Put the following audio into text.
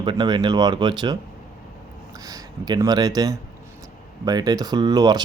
పెట్టిన వేడి నీళ్ళు వాడుకోవచ్చు. ఇంకేంటి మరి అయితే బయట అయితే ఫుల్ వర్షం.